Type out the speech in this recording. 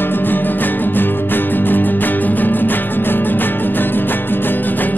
(no speech)